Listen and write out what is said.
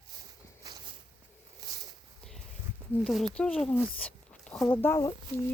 Помідори теж у нас похолодало і.